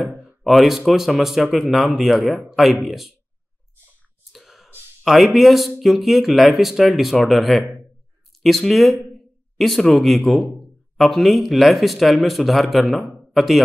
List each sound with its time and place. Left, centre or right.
0.4 s speech: centre
4.3 s a sound: centre
5.0 s speech: centre